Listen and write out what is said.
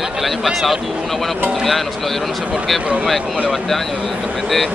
El año pasado tuvo una buena oportunidad, no se lo dieron, no sé por qué, pero vamos a ver cómo le va este año. De repente.